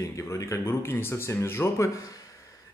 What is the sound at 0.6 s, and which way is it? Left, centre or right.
Speech, left.